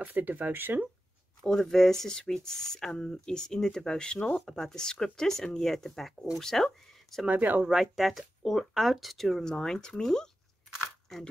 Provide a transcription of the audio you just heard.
Of the devotion, all the verses which is in the devotional about the scriptures, and here at the back also. So maybe I'll write that all out to remind me and